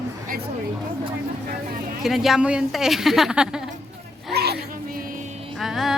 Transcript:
Ay, sorry. Sinadya mo yun, te. Ah.